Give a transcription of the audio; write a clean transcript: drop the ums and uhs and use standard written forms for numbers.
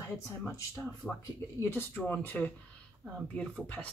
I had so much stuff. Like, you're just drawn to beautiful pastel.